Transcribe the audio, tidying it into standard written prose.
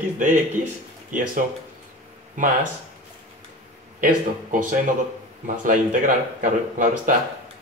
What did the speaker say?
Dx, y eso más esto, coseno más la integral, claro está,